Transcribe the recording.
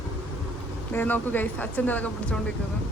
ദേ നോക്കൂ ഗൈസ്, അച്ഛന്റെ അതൊക്കെ പിടിച്ചോണ്ടിരിക്കുന്നു.